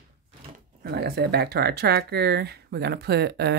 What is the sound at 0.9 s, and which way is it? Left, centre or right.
Speech, right.